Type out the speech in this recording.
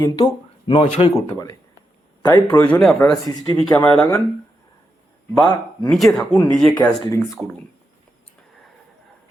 কিন্তু নয়ছয় করতে পারে। তাই প্রয়োজনে আপনারা সিসিটিভি ক্যামেরা লাগান বা নিজে থাকুন, নিজে ক্যাশ ডিলিংস করুন।